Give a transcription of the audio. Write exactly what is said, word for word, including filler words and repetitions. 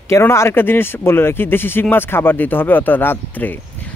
কেননা আরেকটা জিনিস বলে রাখি, দেশি শিং মাছ খাবার দিতে হবে অর্থাৎ রাত্রে।